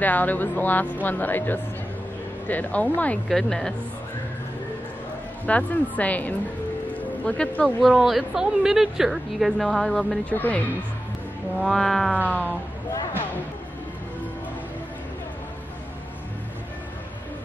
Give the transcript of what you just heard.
Out. It was the last one that I just did. Oh my goodness. That's insane. Look at the little, it's all miniature. You guys know how I love miniature things. Wow.